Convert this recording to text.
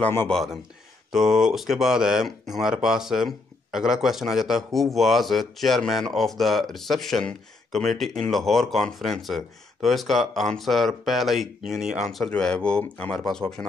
इस्लामाबाद। तो उसके बाद है हमारे पास अगला क्वेश्चन आ जाता है, who was chairman of the reception committee in Lahore conference। तो इसका आंसर पहला ही यानी आंसर जो है वो हमारे पास ऑप्शन।